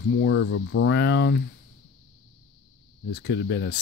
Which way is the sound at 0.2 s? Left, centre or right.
Left.